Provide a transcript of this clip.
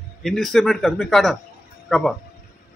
Indiscriminate करा, तुम्ही काढा, कापा.